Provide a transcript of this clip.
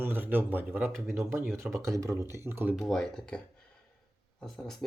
Не обманював. Раптом він обманює, його треба калібранути. Інколи буває таке. А зараз ми.